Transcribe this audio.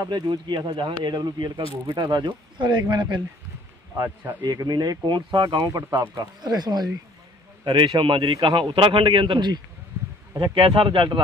आपने यूज किया था जहाँ AWPL का घुघुटा था जो? सर एक महीने पहले। अच्छा, एक महीने। कौन सा गांव पड़ता आपका? रेशम माजरी। रेशम माजरी, कहाँ, उत्तराखंड के अंदर? जी। अच्छा, कैसा रिजल्ट रहा?